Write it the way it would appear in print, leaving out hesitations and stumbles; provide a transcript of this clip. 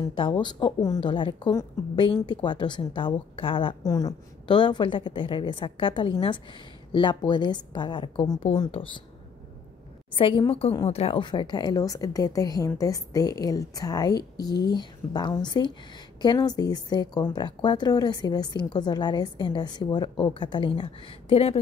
Centavos o $1 con 24 centavos cada uno. Toda oferta que te regresa Catalinas la puedes pagar con puntos. Seguimos con otra oferta en los detergentes de el Tide y Bouncy, que nos dice: compras 4, recibes $5 en Recibor o Catalina. Tiene